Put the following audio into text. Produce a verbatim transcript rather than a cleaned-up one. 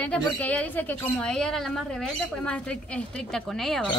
Porque ella dice que como ella era la más rebelde, fue más estricta con ella, ¿va?